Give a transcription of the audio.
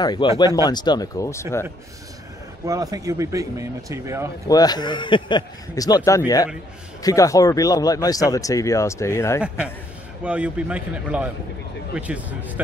Well, when mine's done, of course. But... Well, I think you'll be beating me in the TVR. Well, it's not done yet. Could go horribly long like most other TVRs do, you know. Well, you'll be making it reliable, which is a step.